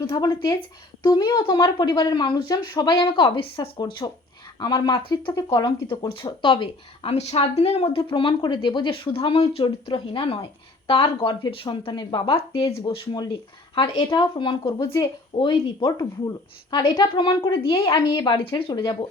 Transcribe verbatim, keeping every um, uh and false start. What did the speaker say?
সুধা বলে, তেজ, তুমিও তোমার পরিবারের মানুষজন সবাই আমাকে অবিশ্বাস করছো, আমার মাতৃত্বকে কলঙ্কিত করছো। তবে আমি সাত দিনের মধ্যে প্রমাণ করে দেব যে সুধাময়ী চরিত্রহীনা নয়, তার গর্ভের সন্তানের বাবা তেজ বসু মল্লিক। আর এটাও প্রমাণ করব যে ওই রিপোর্ট ভুল। আর এটা প্রমাণ করে দিয়েই আমি এই বাড়ি ছেড়ে চলে যাব।